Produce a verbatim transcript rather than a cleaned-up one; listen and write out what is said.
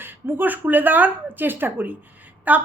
মুখোশ খুলে দেওয়ার চেষ্টা করি। তা।